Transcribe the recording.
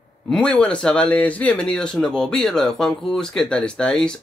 Muy buenas chavales, bienvenidos a un nuevo vídeo de Juanjus, ¿qué tal estáis?